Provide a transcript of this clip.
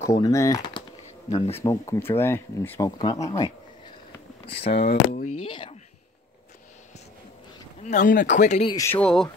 Corner there, and then the smoke coming through there, and the smoke coming out that way. So yeah. Now I'm going to quickly show.